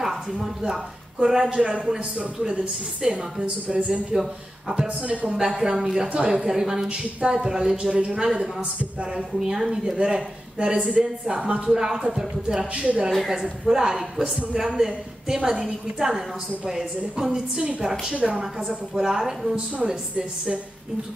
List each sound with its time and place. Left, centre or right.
0.0 s a woman's voice: centre
1.2 s a woman's voice: right
3.6 s speech: right
4.2 s a woman's voice: centre
4.8 s speech: right
5.4 s a woman's voice: centre
6.9 s a woman's voice: right
7.7 s speech: right
8.1 s a woman's voice: centre
9.9 s a woman's voice: right
12.7 s speech: right
13.1 s a woman's voice: centre
13.7 s a woman's voice: centre